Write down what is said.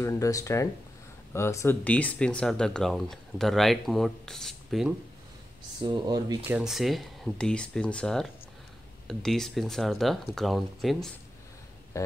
Understand. So these pins are the ground, the rightmost pin. So, or we can say these pins are the ground pins.